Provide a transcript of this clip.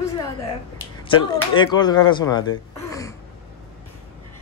याद है। चल एक और गाना सुना दे।